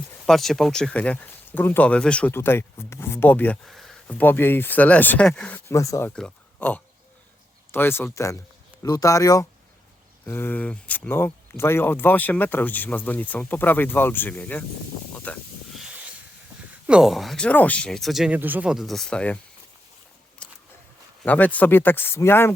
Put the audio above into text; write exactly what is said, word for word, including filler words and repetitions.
Patrzcie, pałczychy, nie? Gruntowe wyszły tutaj w, w bobie. W bobie i w selerze. Masakra. O, to jest ten Lutario. Yy, no, dwa przecinek osiem metra już dziś ma z donicą. Po prawej dwa olbrzymie, nie? O te. No, także rośnie i codziennie dużo wody dostaje. Nawet sobie tak miałem.